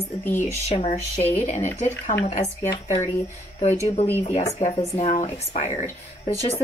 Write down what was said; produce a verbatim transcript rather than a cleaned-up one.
The shimmer shade, and it did come with S P F thirty, though I do believe the S P F is now expired. But it's just